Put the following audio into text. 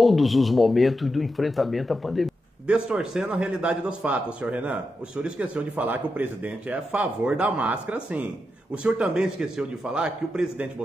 Todos os momentos do enfrentamento à pandemia. Distorcendo a realidade dos fatos, senhor Renan. O senhor esqueceu de falar que o presidente é a favor da máscara, sim. O senhor também esqueceu de falar que o presidente